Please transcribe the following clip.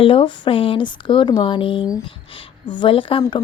Hello friends, good morning, welcome to.